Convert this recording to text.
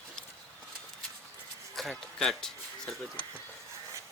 Cut. Cut సరిపోతుంది.